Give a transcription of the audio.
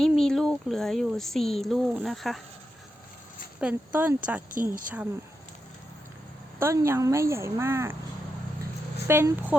นี่มีลูกเหลืออยู่4ลูกนะคะ เป็นต้นจากกิ่งชำต้นยังไม่ใหญ่มาก เป็นผ